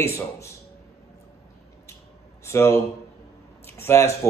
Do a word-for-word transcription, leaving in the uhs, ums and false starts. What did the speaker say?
Pesos. So fast forward.